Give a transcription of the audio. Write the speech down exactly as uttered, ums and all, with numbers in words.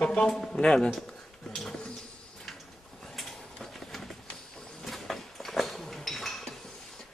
Попал? Да, да.